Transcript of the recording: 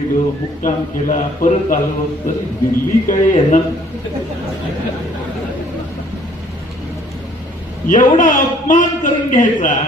गेलो, मुक्काम केला, परत आलो, तरी दिल्ली काय यांना एवढा अपमान करून घ्यायचा.